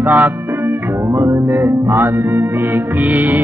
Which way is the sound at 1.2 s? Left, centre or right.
Right.